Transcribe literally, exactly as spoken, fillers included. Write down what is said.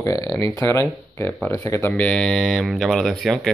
En Instagram, que parece que también llama la atención, que